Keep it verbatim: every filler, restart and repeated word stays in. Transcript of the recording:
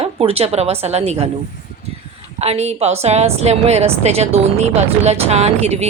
पुढच्या प्रवासाला निघालो. आणि पावसाळा असल्यामुळे रस्त्याच्या दोन्ही बाजूला छान हिरवी.